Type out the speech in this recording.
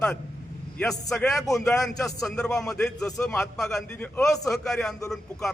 या सगळ्या गोंधळांच्या संदर्भामध्ये जसं महात्मा गांधींनी असहकारी आंदोलन पुकारलं.